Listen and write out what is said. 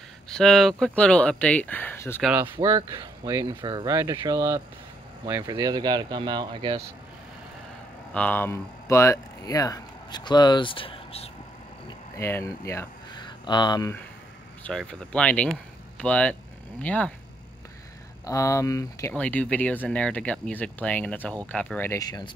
So, quick little update. Just got off work, waiting for a ride to show up, waiting for the other guy to come out, I guess. But yeah, it's closed, and yeah. Sorry for the blinding, but yeah. Can't really do videos in there to get music playing, and that's a whole copyright issue and